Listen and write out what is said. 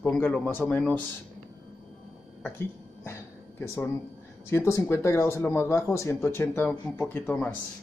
Póngalo más o menos aquí, que son 150 grados en lo más bajo, 180 un poquito más.